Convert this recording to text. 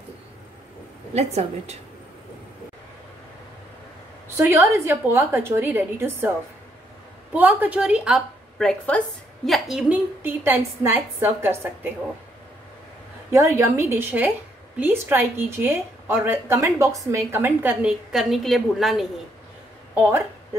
Let's serve it. So here is your poha kachori ready to serve. Poha kachori आप breakfast या evening tea time snack serve कर सकते हो। यह yummy dish है, please try कीजिए और कमेंट बॉक्स में कमेंट करने के लिए भूलना नहीं और।